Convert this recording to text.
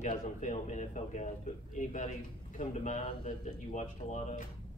Guys on film, NFL guys, but anybody come to mind that you watched a lot of?